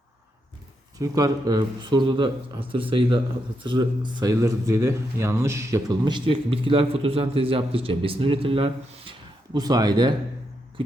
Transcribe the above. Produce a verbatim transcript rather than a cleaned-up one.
Çocuklar, e, bu soruda da hatır sayıda hatırı sayılır düzeyde yanlış yapılmış. Diyor ki bitkiler fotosentez yaptıkça besin üretirler. Bu sayede